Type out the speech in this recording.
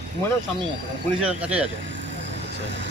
মহিলার সামনেই আছে, মানে পুলিশের কাছেই আছে। আচ্ছা।